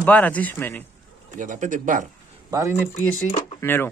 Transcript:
Μπάρα τι σημαίνει; 35 μπαρ. Μπαρ είναι πίεση νερού.